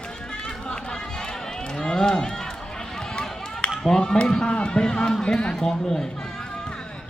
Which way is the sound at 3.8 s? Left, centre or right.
Centre.